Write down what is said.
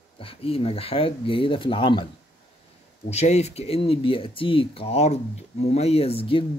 تحقيق نجاحات جيدة في العمل. وشايف كأن بيأتيك عرض مميز جدا.